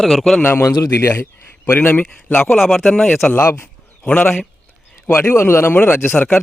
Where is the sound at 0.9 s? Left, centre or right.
Left.